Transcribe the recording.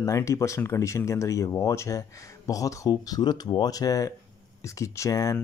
90% condition के अंदर ये वॉच है, बहुत खूबसूरत वॉच है। इसकी चैन।